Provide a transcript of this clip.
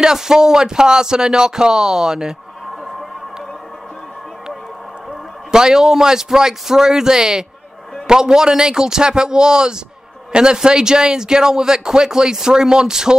A forward pass and a knock on. They almost break through there. But what an ankle tap it was. And the Fijians get on with it quickly through Montoya.